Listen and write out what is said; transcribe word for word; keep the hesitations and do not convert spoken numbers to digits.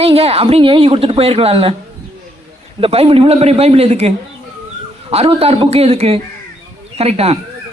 அப்படின்னு எழுதி கொடுத்துட்டு போயிருக்கலாம்ல. இந்த பைபிள், இவ்வளோ பெரிய பைபிள் எதுக்கு? அறுபத்தாறு புக்கு எதுக்கு? கரெக்டா?